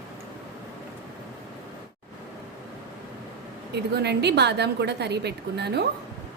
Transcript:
ఇదిగోనండి బాదాం కూడా తరిగి పెట్టుకున్నాను.